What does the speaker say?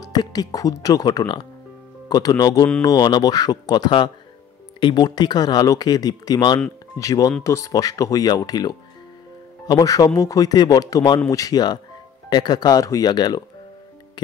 প্রত্যেকটি ক্ষুদ্র ঘটনা, কত নগণ্য অনাবশ্যক কথা এই বর্তিকার আলোকে দীপ্তিমান জীবন্ত স্পষ্ট হইয়া উঠিল। আমার সম্মুখ হইতে বর্তমান মুছিয়া একাকার হইয়া গেল।